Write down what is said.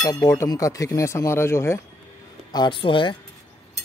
का बॉटम का थिकनेस हमारा जो है 800 है।